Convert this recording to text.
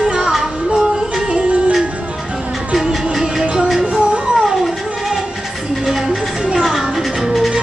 泪，何必问何相相。